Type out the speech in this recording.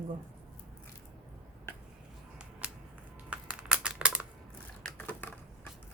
Go.